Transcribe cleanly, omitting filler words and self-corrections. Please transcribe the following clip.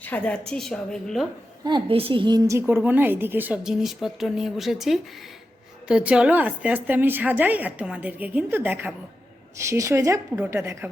সাজাচ্ছি সব এগুলো। হ্যাঁ, বেশি হিঞ্জি করব না, এদিকে সব জিনিসপত্র নিয়ে বসেছি। তো চলো আস্তে আস্তে আমি সাজাই আর তোমাদেরকে কিন্তু দেখাবো, শেষ হয়ে যাক পুরোটা দেখাবো।